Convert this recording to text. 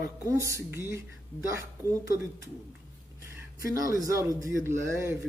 Conseguir dar conta de tudo. Finalizar o dia de leve,